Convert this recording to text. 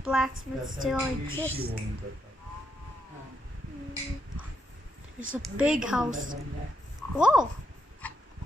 Blacksmith still exists. There's a big house. Whoa!